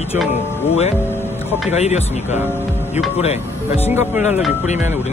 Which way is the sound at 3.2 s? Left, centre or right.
Left.